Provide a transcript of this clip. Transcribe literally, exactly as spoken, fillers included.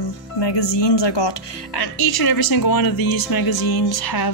Magazines I got, and each and every single one of these magazines have